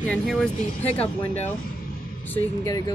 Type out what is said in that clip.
And here was the pickup window, so you can get a good